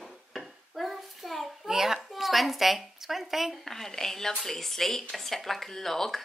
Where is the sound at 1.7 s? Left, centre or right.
Centre.